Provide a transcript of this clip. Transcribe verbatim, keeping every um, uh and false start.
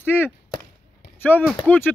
Че вы в куче?